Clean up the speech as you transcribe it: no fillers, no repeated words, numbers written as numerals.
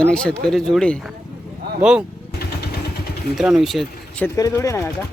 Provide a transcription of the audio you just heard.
पण एक शेतकरी जोडी भाऊ. मित्रांनो, शेतकरी जोडी ना काका?